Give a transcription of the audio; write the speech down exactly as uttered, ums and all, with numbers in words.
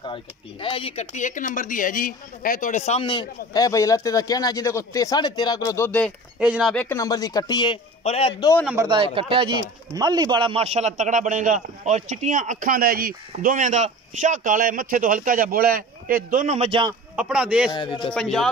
کالی کٹی۔ ایہہ جی کٹی اک نمبر دی ہے جی۔ ایہہ تہاڈے سامنے، ایہہ بھئی لتے دا کہنا، جیہدے کول تے ساڈھے تیراں کلو ددھ ہے۔ ایہہ جناب اک نمبر دی کٹی ہے اور ایہہ دو نمبر دا اک کٹیا جی۔ مالی بالا ماشاءاللہ تکڑا بنے گا اور چٹیاں اکھاں دا ہے جی دوویں دا۔ شاہ کالا ہے، متھے توں ہلکا جیہا بولا ہے۔ ایہہ دونوں مجھاں اپنا دیش پنجاب۔